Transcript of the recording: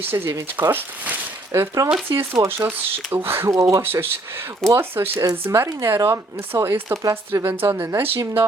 29 koszt. W promocji jest łosoś z Marinero. Jest to plastry wędzony na zimno.